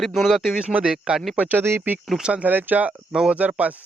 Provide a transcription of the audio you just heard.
खरीप 2023मध्ये काढणी पश्चातही पीक नुकसान झाल्याच्या 9,500.